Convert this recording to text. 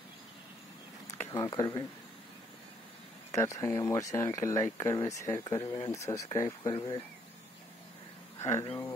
କ୍ଷମା କରବେ। ତାର ସାଙ୍ଗେ ମୋର୍ ଚ୍ୟାନେଲ୍କେ ଲାଇକ୍ କରବେ, ସେୟାର କରବେ ଆଣ୍ଡ ସବସ୍କ୍ରାଇବ୍ କରବେ। ଆରୁ।